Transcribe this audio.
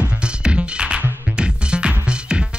(no speech)